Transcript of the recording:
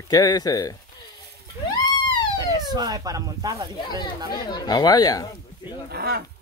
¿Qué dice? Pero es suave para montarla, dije, de una vez. No vaya. Sí.